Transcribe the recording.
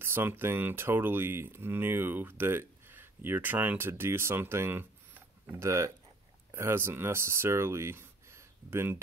Something totally new, that you're trying to do something that hasn't necessarily been